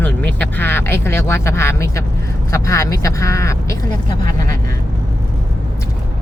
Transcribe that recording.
นนมิตรภาพ เอ้ยเขาเรียกว่าสะพานมิตรภาพ เอ้ยเขาเรียกสะพานอะไรนะ